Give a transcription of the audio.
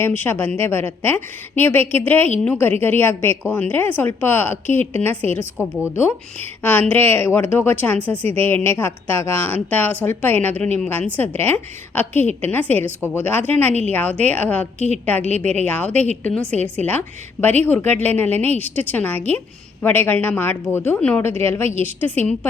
ಅಂಶ ಬಂದೇ ಬರುತ್ತೆ. ನೀವು ಬೇಕಿದ್ದರೆ ಇನ್ನೂ ಗರಿ ಗರಿಯಾಗಬೇಕು ಅಂದರೆ ಸ್ವಲ್ಪ ಅಕ್ಕಿ ಹಿಟ್ಟನ್ನು ಸೇರಿಸ್ಕೋಬೋದು. ಅಂದರೆ ಒಡೆದೋಗೋ ಚಾನ್ಸಸ್ ಇದೆ ಎಣ್ಣೆಗೆ ಹಾಕಿದಾಗ ಅಂತ ಸ್ವಲ್ಪ ಏನಾದರೂ ನಿಮ್ಗೆ ಅನಿಸಿದ್ರೆ ಅಕ್ಕಿ ಹಿಟ್ಟನ್ನು ಸೇರಿಸ್ಕೋಬೋದು. ಆದರೆ ನಾನಿಲ್ಲಿ ಯಾವುದೇ ಅಕ್ಕಿ ಹಿಟ್ಟಾಗಲಿ ಬೇರೆ ಯಾವುದೇ ಹಿಟ್ಟನ್ನು ಸೇರಿಸಿಲ್ಲ. ಬರೀ ಹುರ್ಗಡ್ಲೆನಲ್ಲೇ ಇಷ್ಟು ಚೆನ್ನಾಗಿ ವಡೆಗಳನ್ನ ಮಾಡ್ಬೋದು. ನೋಡಿದ್ರಿ ಅಲ್ವಾ ಎಷ್ಟು ಸಿಂಪಲ್.